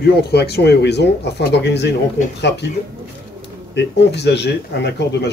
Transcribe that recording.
Lieu entre Action et Horizon afin d'organiser une rencontre rapide et envisager un accord de majorité.